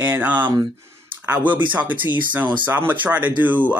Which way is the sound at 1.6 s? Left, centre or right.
Right.